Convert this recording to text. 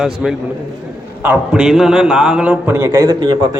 Smile பண்ணுங்க. அப்படின்னு நாங்களும் இப்போ நீங்கள் கைதட்டிங்க பார்த்தீங்க.